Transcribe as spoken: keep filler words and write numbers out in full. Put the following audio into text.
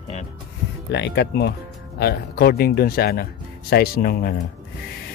Yan. Lang i-cut mo uh, according dun sa ano, size ng ano.